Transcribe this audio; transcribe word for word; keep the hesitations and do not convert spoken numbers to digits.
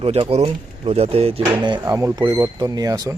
রোজা করুন, রোজাতে জীবনে আমূল পরিবর্তন নিয়ে আসুন।